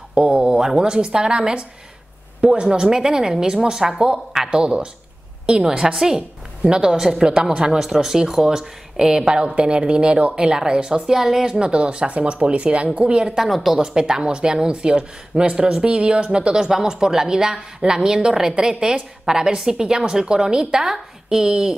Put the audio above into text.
O algunos instagramers, pues nos meten en el mismo saco a todos. Y no es así. No todos explotamos a nuestros hijos para obtener dinero en las redes sociales, no todos hacemos publicidad encubierta, no todos petamos de anuncios nuestros vídeos, no todos vamos por la vida lamiendo retretes para ver si pillamos el coronita y